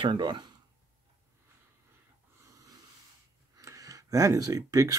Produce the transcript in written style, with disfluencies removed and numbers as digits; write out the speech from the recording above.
Turned on. That is a big